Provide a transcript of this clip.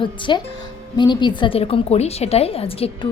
হচ্ছে mini pizza যেরকম করি সেটাই আজকে একটু।